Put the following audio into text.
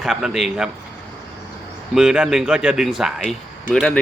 ครับนั่นเองครับ มือด้านหนึ่งก็จะดึงสาย มือด้านหนึ่ง